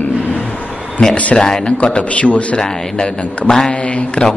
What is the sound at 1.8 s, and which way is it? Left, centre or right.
Speech, left.